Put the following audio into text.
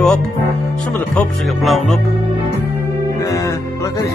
Up. Some of the pubs have got blown up. Look at this.